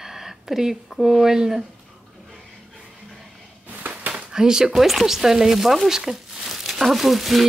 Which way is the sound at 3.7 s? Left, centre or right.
Right.